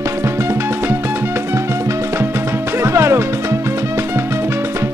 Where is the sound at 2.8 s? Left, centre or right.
Right.